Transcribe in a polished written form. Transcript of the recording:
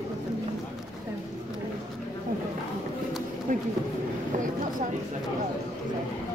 Okay. Thank you. Wait, not Sam. Oh, sorry.